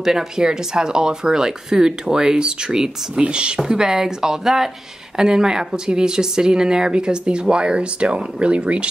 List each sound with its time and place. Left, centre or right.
0.0 s speech: centre; by 8.8 s right